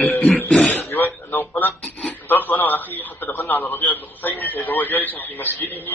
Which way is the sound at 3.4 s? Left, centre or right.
Left.